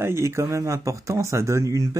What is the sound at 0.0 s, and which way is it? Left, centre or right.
Speech, right.